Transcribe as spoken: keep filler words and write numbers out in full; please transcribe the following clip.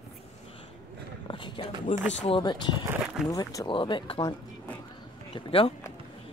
Okay, gotta move this a little bit. Move it a little bit. Come on. There we go.